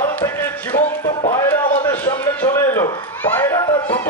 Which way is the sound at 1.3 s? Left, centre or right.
Centre.